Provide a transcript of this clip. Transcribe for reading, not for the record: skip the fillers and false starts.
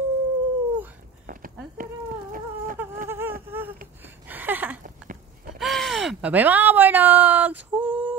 Ang sarap! Bye-bye mga kabornogs!